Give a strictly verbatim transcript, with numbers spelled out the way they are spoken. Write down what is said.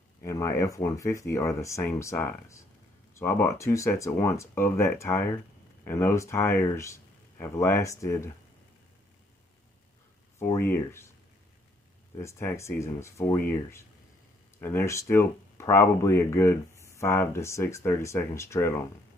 and my F one fifty are the same size. So I bought two sets at once of that tire, and those tires have lasted four years. This tax season is four years. And there's still probably a good five to six thirty seconds tread on them.